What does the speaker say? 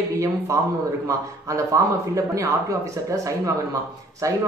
VM ஃபார்ம்னு ஒன்று இருக்குமா. அந்த ஃபார்மை ஃபில்அப் பண்ணி ஆர்டிஓ ஆஃபீஸர்கிட்ட சைன் வாங்கணுமா. சைன்.